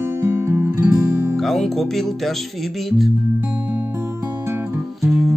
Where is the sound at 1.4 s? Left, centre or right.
Centre.